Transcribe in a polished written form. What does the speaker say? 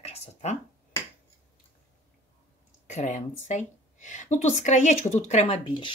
Красота. Крем цей. Ну, тут з краєчку, тут крема більше.